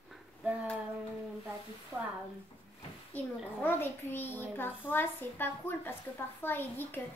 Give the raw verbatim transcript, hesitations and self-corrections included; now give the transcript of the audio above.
Bah, on- bah des fois, euh, Il nous gronde et puis ouais. parfois c'est pas cool parce que parfois il dit que.